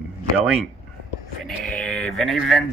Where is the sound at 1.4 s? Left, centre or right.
Centre.